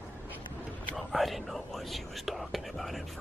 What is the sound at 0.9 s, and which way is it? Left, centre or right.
Speech, centre.